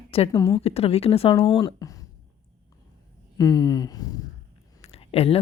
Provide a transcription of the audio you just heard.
ചേട്ടൻ മൂക്ക് ഇത്ര വീക്ക്നെസ് ആണോന്ന്. എല്ലാം.